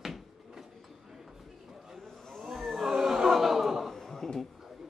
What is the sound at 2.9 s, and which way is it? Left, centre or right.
Chuckle, centre.